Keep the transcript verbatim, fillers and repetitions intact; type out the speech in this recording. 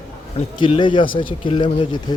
आणि किल्ले जे असायचे, किल्ले म्हणजे जिथे.